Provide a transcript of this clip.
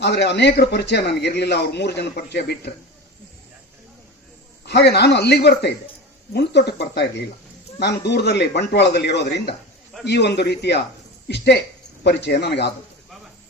ಆದರೆ ಅನೇಕರ ಪರಿಚಯ ನನಗಿರಲಿಲ್ಲ, ಅವ್ರು ಮೂರು ಜನ ಪರಿಚಯ ಬಿಟ್ಟರೆ. ಹಾಗೆ ನಾನು ಅಲ್ಲಿಗೆ ಬರ್ತಾ ಇದ್ದೆ, ಮುಂಡ್ತೋಟಕ್ಕೆ ಬರ್ತಾ ಇರಲಿಲ್ಲ. ನಾನು ದೂರದಲ್ಲಿ ಬಂಟ್ವಾಳದಲ್ಲಿ ಇರೋದ್ರಿಂದ ಈ ಒಂದು ರೀತಿಯ ಇಷ್ಟೇ ಪರಿಚಯ ನನಗಾದದ್ದು.